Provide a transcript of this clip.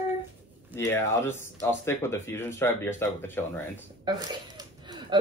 Yeah, I'll stick with the Fusion Strike, but you're stuck with the Chilling Reigns. Okay.